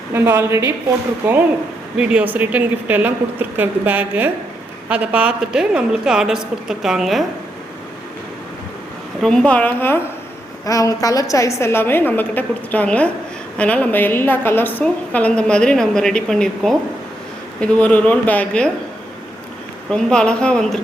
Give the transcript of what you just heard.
நம்ம ஆல்ரெடி போட்டிருக்கோம் videos, return gift எல்லாம் கொடுத்துருக்கிறது பேக்கு. அதை பார்த்துட்டு நம்மளுக்கு ஆர்டர்ஸ் கொடுத்துருக்காங்க. ரொம்ப அழகாக அவங்க கலர் சாய்ஸ் எல்லாமே நம்மக்கிட்ட கொடுத்துட்டாங்க. அதனால் நம்ம எல்லா கலர்ஸும் கலந்த மாதிரி நம்ம ரெடி பண்ணியிருக்கோம். இது ஒரு ரோல் பேக்கு, ரொம்ப அழகாக வந்திருக்கு.